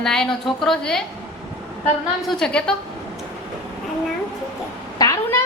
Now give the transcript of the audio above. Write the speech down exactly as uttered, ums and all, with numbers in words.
ના, એનો છોકરો છે. તારું નામ શું છે કેતો? તારું નામ?